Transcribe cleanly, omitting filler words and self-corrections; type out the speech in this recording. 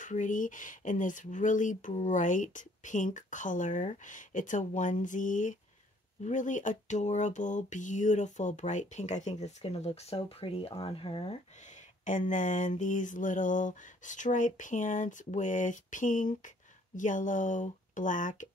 Pretty in this really bright pink color. It's a onesie. Really adorable, beautiful, bright pink. I think that's going to look so pretty on her. And then these little striped pants with pink, yellow, black,